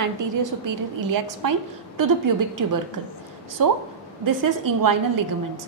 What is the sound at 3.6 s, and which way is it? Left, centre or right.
A woman's voice, right.